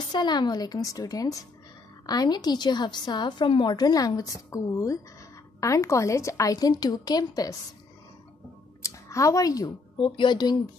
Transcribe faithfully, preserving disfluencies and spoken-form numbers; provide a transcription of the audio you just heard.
Assalamu alaikum students. I'm your teacher Hafsa from Modern Language School and College I ten two campus. How are you? Hope you are doing